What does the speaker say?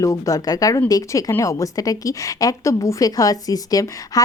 লোক দরকার, কারণ দেখছো এখানে অবস্থাটা কি, এক তো বুফে খাওয়ার সিস্টেম।